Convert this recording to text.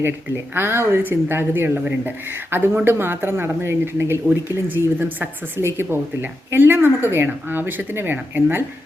കേട്ടിട്ടില്ലേ? ആ ഒരു ചിന്താഗതിയുള്ളവരുണ്ട്. അതുകൊണ്ട് മാത്രം നടന്നു കഴിഞ്ഞിട്ടുണ്ടെങ്കിൽ ഒരിക്കലും ജീവിതം സക്സസ്സിലേക്ക് പോകത്തില്ല. എല്ലാം നമുക്ക് വേണം, ആവശ്യത്തിന് വേണം. എന്നാൽ